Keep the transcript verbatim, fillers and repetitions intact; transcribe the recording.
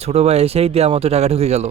ছোট ভাই এসেই দেওয়া মতো টাকা ঢুকে গেল।